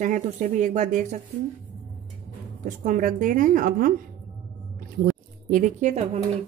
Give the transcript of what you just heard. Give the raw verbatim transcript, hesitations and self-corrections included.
चाहें तो उसे भी एक बार देख सकती हैं। तो इसको हम रख दे रहे हैं। अब हम ये देखिए, तो अब हम।